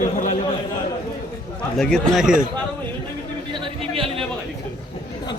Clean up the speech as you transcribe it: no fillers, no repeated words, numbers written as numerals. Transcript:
लगेच नाही.